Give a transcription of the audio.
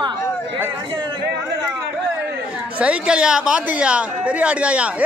சைக்கிள்யா பாத்துக்கியா, பெரிய ஆடிதாயா.